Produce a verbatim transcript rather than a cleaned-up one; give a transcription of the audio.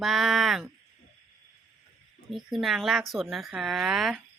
บ้าง นี่คือนางรากสดนะคะ